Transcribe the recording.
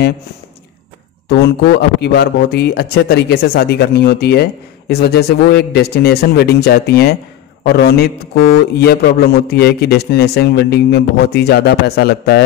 तो उनको अब की बार बहुत ही अच्छे तरीके से शादी करनी होती है। इस वजह से वो एक डेस्टिनेशन वेडिंग चाहती हैं और रोनित को यह प्रॉब्लम होती है कि डेस्टिनेशन वेडिंग में बहुत ही ज़्यादा पैसा लगता है।